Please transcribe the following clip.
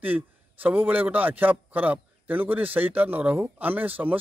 ସବୁବେଳେ ଗୋଟେ ଆଖ୍ୟା ଖରାପ, ତେଣୁକରି ସେଇଟା ନ ରହୁ। ଆମେ ସମସ୍ତେ।